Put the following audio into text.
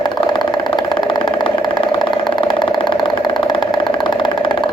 (no speech)